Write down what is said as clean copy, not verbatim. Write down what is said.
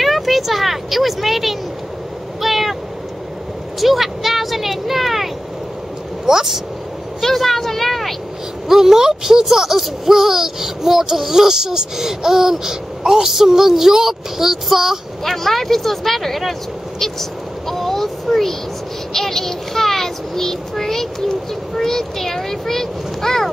Pizza Hut. It was made in, where, 2009. What? 2009. Well, my pizza is way more delicious and awesome than your pizza. Well, my pizza is better. It's all freeze, and it has wheat free, gluten free, dairy free.